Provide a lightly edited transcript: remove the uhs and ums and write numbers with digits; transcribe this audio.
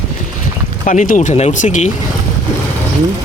পানি তো উঠে না, উঠছে কি?